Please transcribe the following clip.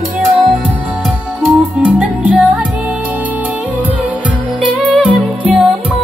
Cuộc tình ra đi để em chờ.